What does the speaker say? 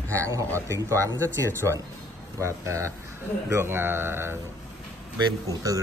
Hãng họ tính toán rất là chuẩn và đường bên củ từ.